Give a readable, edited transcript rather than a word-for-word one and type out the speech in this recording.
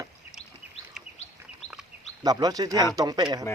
ดับรถที่เที่ยงตรงเป๊ะครับ